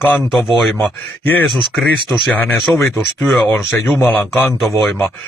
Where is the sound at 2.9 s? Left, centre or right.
Centre.